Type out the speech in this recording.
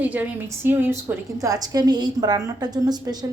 এই যে আমি মিক্সিও ইউজ করি, কিন্তু আজকে আমি এই রান্নাটার জন্য স্পেশাল।